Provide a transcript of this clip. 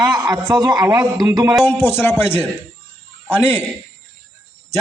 आजचा जो आवाज दुमदुम जाऊन पोचला पाहिजे आणि.